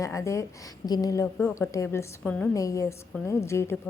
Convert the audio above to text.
అదే గిన్నెలోకి ఒక టేబుల్ స్పూన్ నెయ్యి వేసుకుని జీడిపప్పు.